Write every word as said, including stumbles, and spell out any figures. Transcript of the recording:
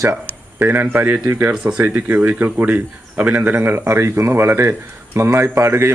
Pain and palliative care സൊസൈറ്റിക്ക് ഒരിക്കൽ കൂടി അഭിനന്ദനങ്ങൾ അറിയിക്കുന്നു. വളരെ നന്നായി പാടുകയും.